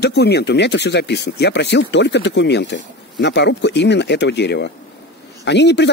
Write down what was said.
Документы, у меня это все записано. Я просил только документы на порубку именно этого дерева. Они не